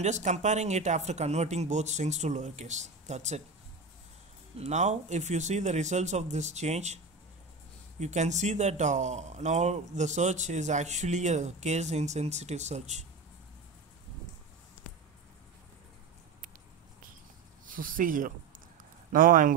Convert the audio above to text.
Just comparing it after converting both strings to lowercase. That's it. Now if you see the results of this change, you can see that now the search is actually a case insensitive search. So see here, now I'm